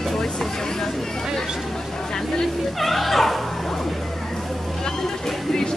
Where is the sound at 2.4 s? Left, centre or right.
Centre.